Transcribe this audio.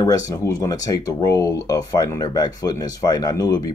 Interested in who was going to take the role of fighting on their back foot in this fight, and I knew it would be